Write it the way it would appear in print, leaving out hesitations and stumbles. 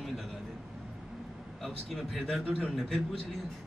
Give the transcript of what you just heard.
लगा दे। अब उसकी में फिर दर्द उठे, उनने फिर पूछ लिया।